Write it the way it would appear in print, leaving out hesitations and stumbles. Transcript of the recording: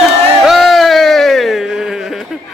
Hey!